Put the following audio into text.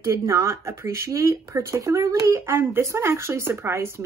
Did not appreciate particularly, and this one actually surprised me.